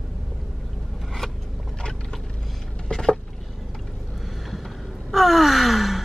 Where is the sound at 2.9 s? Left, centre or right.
Centre.